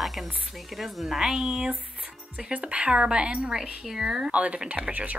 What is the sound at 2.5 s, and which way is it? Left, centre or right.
Speech, right.